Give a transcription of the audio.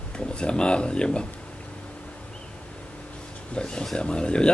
¿Cómo se llama la yegua? ¿Cómo se llama la yegua? Ya.